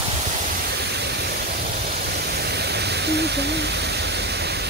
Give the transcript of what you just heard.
Oh my God.